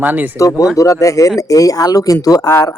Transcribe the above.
তো বন্ধুরা দেখেন, এই আলু কিন্তু আর।